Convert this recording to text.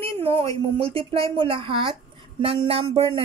Mo o i-multiply mo lahat ng number na